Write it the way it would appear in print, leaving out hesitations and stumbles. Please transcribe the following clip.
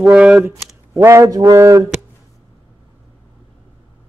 Wedgwood, Wedgwood.